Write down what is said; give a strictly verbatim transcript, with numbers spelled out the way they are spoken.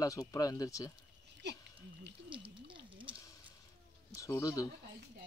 நல்லா சூப்பராக வெந்துருச்சு. சுடுது.